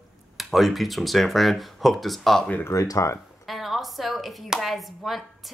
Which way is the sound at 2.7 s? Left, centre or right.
Left.